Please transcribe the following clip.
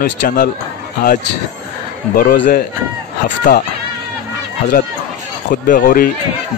News channel आज बरोज़ हफ्ता हज़रत क़ुत्ब गौरी।